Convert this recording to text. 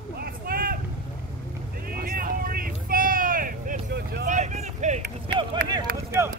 Last lap. 8:45. Let's go, John. 5-minute pace. Let's go. Right here. Let's go.